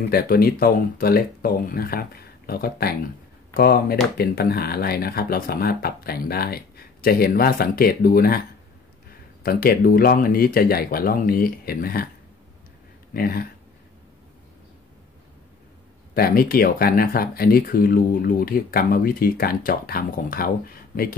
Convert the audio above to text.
แต่ตัวนี้ตรงตัวเล็กตรงนะครับเราก็แต่งก็ไม่ได้เป็นปัญหาอะไรนะครับเราสามารถปรับแต่งได้จะเห็นว่าสังเกตดูนะฮะ สังเกตดูร่องอันนี้จะใหญ่กว่าร่องนี้เห็นไหมฮะ เนี่ยฮะ แต่ไม่เกี่ยวกันนะครับอันนี้คือรูที่กรรมวิธีการเจาะทำของเขาไม่